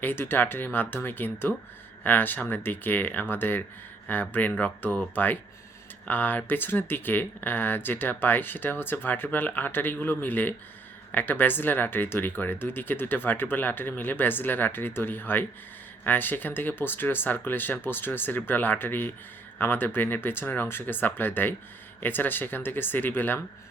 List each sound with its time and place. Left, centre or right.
0.0 s speech: left